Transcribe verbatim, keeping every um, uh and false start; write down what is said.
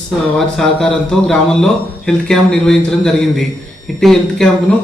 వారి సహకారంతో గ్రామంలో హెల్త్ క్యాంప్ నిర్వహించడం జరిగింది. ఇట్టి హెల్త్ క్యాంపును.